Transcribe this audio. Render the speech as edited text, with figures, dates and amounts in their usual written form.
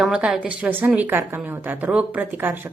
त्यामुळे काय होते? श्वसन विकार कमी होतात, रोग प्रतिकार.